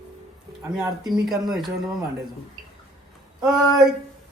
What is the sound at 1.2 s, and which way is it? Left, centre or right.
Speech, centre.